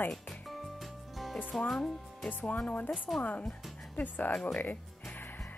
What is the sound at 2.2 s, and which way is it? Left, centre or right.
Speech, left.